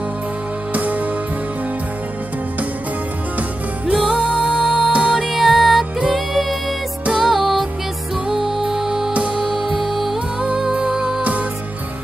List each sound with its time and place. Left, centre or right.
0.7 s music: right
3.9 s music: centre
4.2 s music: right
5.3 s music: centre
7.2 s music: centre
10.4 s music: centre